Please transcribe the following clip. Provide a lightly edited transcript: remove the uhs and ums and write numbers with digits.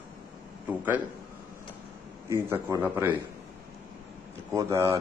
Tukaj in tako naprej. Tako da.